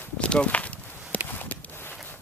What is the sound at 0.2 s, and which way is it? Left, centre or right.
Walk, centre.